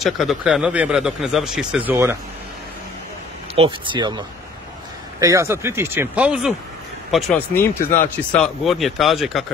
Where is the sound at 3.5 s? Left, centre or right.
Centre.